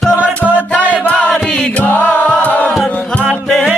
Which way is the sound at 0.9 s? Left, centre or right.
Left.